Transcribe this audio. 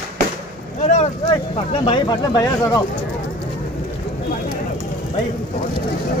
फाटल्यान भाई, फाटल्यान भाई आसा राव. भाई.